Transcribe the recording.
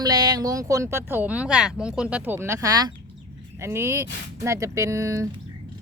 แรงมงคลปฐมค่ะ มงคลปฐมนะคะ อันนี้น่าจะเป็น